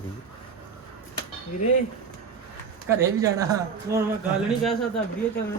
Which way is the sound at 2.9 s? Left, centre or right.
Centre.